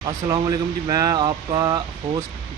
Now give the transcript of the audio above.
अस्सलाम वालेकुम जी, मैं आपका होस्ट।